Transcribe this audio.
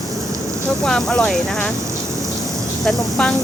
เพื่อความอร่อยนะคะ แต่ขนมปัง